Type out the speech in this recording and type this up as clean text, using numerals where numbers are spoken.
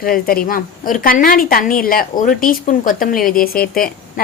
தெரியுமா? ஒரு கண்ணாடி தண்ணீரில் 1 டீஸ்பூன் கொத்தமல்லி விதையை சேர்த்து.